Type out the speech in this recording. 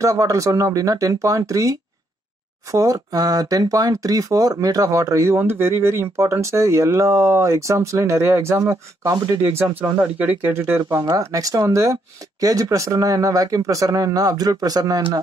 Of water சொல்லணும் அப்படின்னா 10.34 meter of water. இது வந்து very very importance. எல்லா எக்ஸாம்ஸ்லையும் நிறைய எக்ஸாம் காம்படிட்டிவ் எக்ஸாம்ஸ்ல வந்து அடிக்கடி கேட்டுட்டே இருப்பாங்க. நெக்ஸ்ட் வந்து கேஜ் ப்ரெஷர்னா என்ன, வேக்யூம் ப்ரெஷர்னா என்ன, அப்சல்யூட் ப்ரெஷர்னா என்ன.